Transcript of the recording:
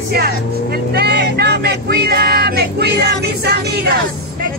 El tren no me cuida, me cuida mis amigas.